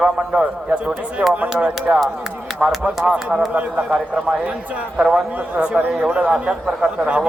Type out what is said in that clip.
मंडळ या दोन्ही सेवा मंडळाच्या मार्फत हा असणारा चाललेला कार्यक्रम आहे. सर्वांचं सहकार्य एवढं अशाच प्रकारचं राहावं.